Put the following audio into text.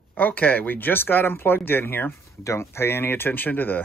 Okay, we just got them plugged in here. Don't pay any attention to the